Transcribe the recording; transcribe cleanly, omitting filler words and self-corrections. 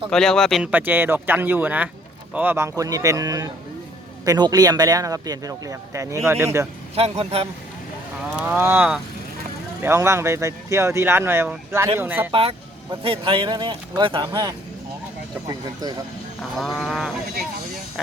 ก็เรียกว่าเป็นประเจดอกจันอยู่นะ เพราะว่าบางคนนี่เป็นหกเหลี่ยมไปแล้วนะครับ เปลี่ยนเป็นหกเหลี่ยม แต่อันนี้ก็เดิม ช่างคนท ๆอ๋อ เดี๋ยวว่างๆไปเที่ยวที่ร้านหน่อยร้านอยู่ไหน สปาร์คประเทศไทยนะเนี่ย135 ช้อปปิ้งเซ็นเตอร์ครับ อ๋อ